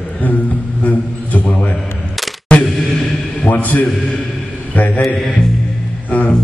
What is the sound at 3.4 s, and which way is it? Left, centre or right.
A man's voice, left.